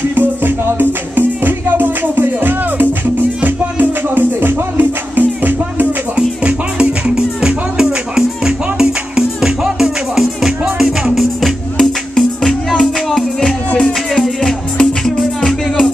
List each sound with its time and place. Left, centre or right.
0.1 s music: right
6.1 s music: right
9.8 s music: centre
11.1 s music: centre
13.7 s music: centre